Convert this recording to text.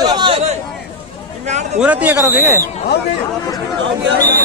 पूरा ये करोगे?